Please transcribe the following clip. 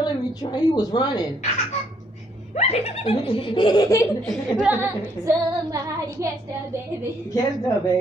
He was running. Run, somebody catch the baby. Catch the baby.